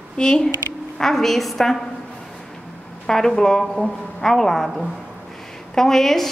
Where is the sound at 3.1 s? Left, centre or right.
Centre.